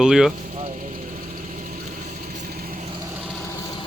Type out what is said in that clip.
Oluyor. Aynen öyle.